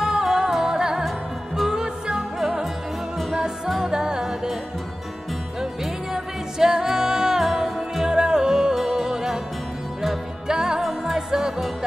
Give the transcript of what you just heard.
Hora, o seu pronto na saudade, na minha vida, melhor hora, pra ficar mais à vontade.